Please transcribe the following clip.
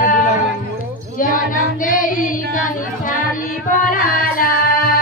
ଜନମ ଦେଇ କାହିଁ ଛାଡ଼ି ପଳାଲା।